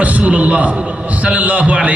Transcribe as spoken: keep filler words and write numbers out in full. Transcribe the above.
রাসূলুল্লাহ সাল্লাল্লাহু আলাইহি।